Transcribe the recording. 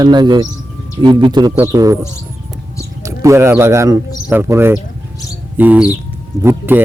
না যে এর ভিতরে কত পেয়ারা বাগান, তারপরে ভুট্টে।